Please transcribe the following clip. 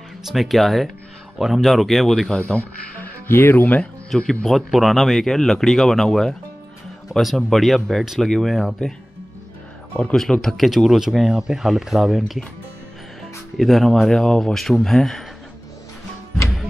इसमें क्या है और हम जहाँ रुके हैं वो दिखा देता हूँ। ये रूम है जो कि बहुत पुराना मेक है, लकड़ी का बना हुआ है और इसमें बढ़िया बेड्स लगे हुए हैं यहाँ पे। और कुछ लोग थक के चूर हो चुके हैं यहाँ पे, हालत ख़राब है उनकी। इधर हमारे वॉशरूम है।